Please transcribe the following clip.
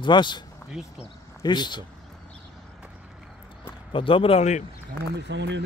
Vas? Isto. Isto. Pa dobro, ali... Samo nije.